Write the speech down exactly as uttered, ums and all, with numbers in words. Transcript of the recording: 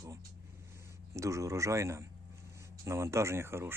Дуже урожайна, навантаження хороше.